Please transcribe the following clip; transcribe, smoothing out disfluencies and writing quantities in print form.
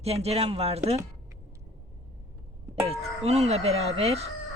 Tencerem vardı. Evet, onunla beraber.